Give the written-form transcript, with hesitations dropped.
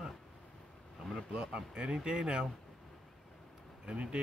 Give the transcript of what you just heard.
I'm gonna blow. I'm any day now. Any day.